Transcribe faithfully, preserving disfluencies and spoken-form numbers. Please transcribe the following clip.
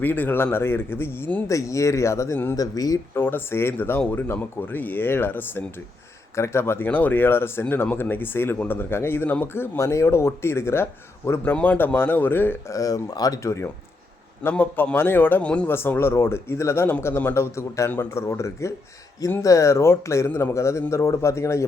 வீடுகள்லாம் நிறைய இருக்குது. இந்த ஏரியா, அதாவது இந்த வீட்டோட சேர்ந்து தான் ஒரு நமக்கு ஒரு ஏழரை சென்ட், கரெக்டாக பார்த்தீங்கன்னா ஒரு ஏழரை சென்ட் நமக்கு இன்றைக்கி சேலு கொண்டு வந்திருக்காங்க. இது நமக்கு மனையோட ஒட்டி இருக்கிற ஒரு பிரம்மாண்டமான ஒரு ஆடிட்டோரியம். நம்ம ப மனையோட முன் வசம் உள்ள ரோடு, இதில் தான் நமக்கு அந்த மண்டபத்துக்கு டேர்ன் பண்ணுற ரோடு இருக்குது. இந்த ரோட்டில் இருந்து நமக்கு, அதாவது இந்த ரோடு பார்த்திங்கன்னா.